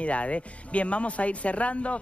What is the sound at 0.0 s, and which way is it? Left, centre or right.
Speech, left.